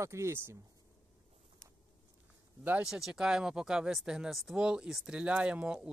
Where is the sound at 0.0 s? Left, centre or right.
Right.